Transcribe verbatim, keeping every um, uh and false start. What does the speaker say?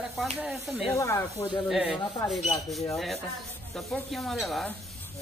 Era quase essa mesmo. Olha lá a cor dela é. Na parede lá, você vê, ó. É, tá, tá um pouquinho amarelada.